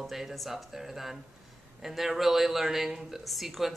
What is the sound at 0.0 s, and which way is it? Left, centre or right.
Speech, centre.